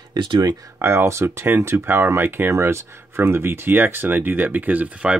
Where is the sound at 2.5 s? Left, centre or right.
Right.